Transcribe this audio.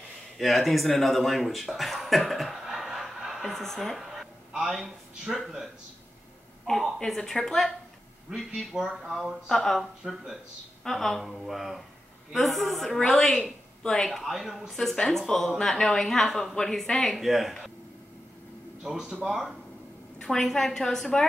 Yeah, I think it's in another language. Is this it? Ein Triplet. It is a triplet? Repeat workout. Uh-oh. Triplets. Uh-oh. Oh, wow. This is really, like, suspenseful, not knowing half of what he's saying. Yeah. Toes to bar. 25 toes to bar?